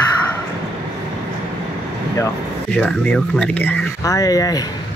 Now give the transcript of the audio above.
Jo. Žemė Ukmergė. Ai, ai, ai.